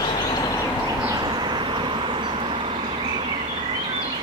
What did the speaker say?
(no speech)